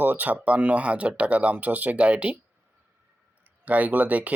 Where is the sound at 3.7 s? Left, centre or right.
Right.